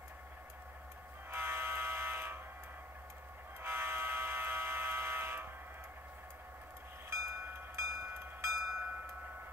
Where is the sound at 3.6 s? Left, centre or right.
Right.